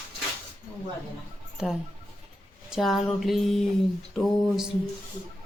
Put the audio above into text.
તાન ચા, રોટલી, ટોસ.